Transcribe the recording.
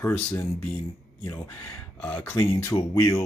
Person being, clinging to a wheel.